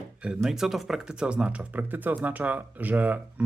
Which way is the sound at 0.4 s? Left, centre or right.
Centre.